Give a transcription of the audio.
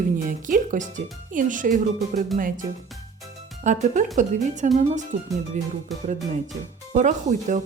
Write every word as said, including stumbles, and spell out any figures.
Дорівнює кількості іншої групи предметів. А тепер подивіться на наступні дві групи предметів. Порахуйте.